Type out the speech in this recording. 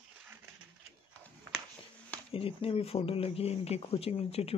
ये जितने भी फोटो लगी है इनकी कोचिंग इंस्टीट्यूट।